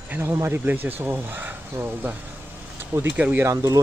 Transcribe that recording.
And Almighty bless us all for all the Odhikar we are Andolon.